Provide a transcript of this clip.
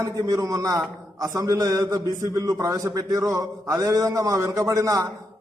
మీరు మొన్న అసెంబ్లీలో ఏదైతే బీసీ బిల్లు ప్రవేశపెట్టారో అదేవిధంగా మా వెనుకబడిన